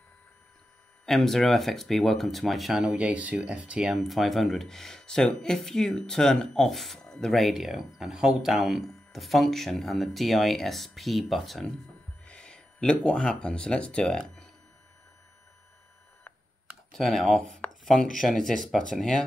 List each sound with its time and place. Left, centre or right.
1.0 s speech: centre
2.8 s speech: centre
3.9 s speech: centre
16.9 s speech: centre